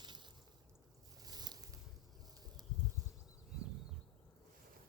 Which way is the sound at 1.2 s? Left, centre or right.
Right.